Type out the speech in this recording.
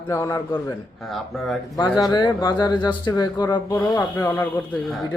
আপনি অনার করবেন। হ্যাঁ, আপনার আইডি বাজারে বাজারে জাস্টিফাই করার পরও আপনি অনার করতে হবে।